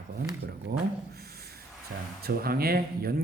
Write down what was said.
4번 그리고 자, 저항의